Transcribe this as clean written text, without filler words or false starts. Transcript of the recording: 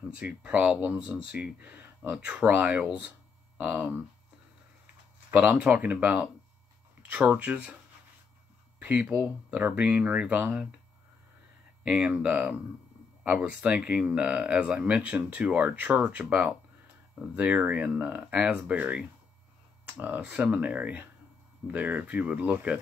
And see problems and see trials. But I'm talking about churches, people that are being revived. And I was thinking, as I mentioned to our church about there in Asbury Seminary, there, if you would look at